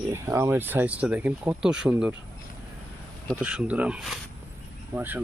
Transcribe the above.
আমের সাইজটা দেখেন কত সুন্দর, কত সুন্দর আম, মাশাআল্লাহ।